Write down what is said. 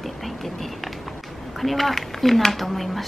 って書いてて、これはいいなと思いまし